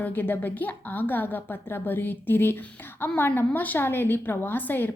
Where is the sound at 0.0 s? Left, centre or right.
Left.